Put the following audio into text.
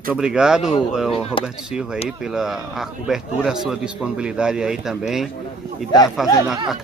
Muito obrigado, Roberto Silva, aí, pela cobertura, a sua disponibilidade aí também, e tá fazendo a